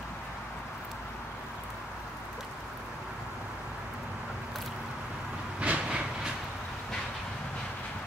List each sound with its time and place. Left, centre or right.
5.6 s train: centre